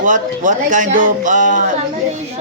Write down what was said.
What kind of